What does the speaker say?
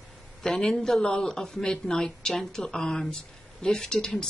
Then in the lull of midnight gentle arms lifted him.